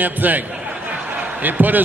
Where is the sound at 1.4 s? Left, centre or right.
Right.